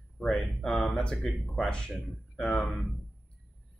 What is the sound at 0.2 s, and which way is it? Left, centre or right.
A man's voice, centre.